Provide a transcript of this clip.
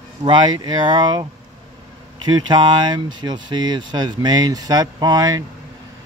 Right arrow two times, you'll see it says main set point.